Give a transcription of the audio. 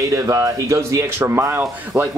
He goes the extra mile like